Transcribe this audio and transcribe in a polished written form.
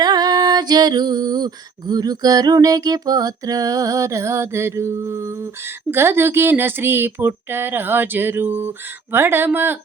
ರಾಜರು ಗುರು ಕರುಣೆಗೆ ಪಾತ್ರರಾದರು. ಗದುಗಿನ ಶ್ರೀ ಪುಟ್ಟರಾಜರು ಬಡ.